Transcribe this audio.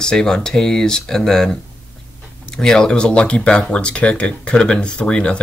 Save on Taze, and then, you know, it was a lucky backwards kick. It could have been 3-0.